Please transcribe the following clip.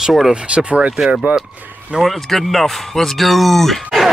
Sort of, except for right there, but you know what? It's good enough. Let's go.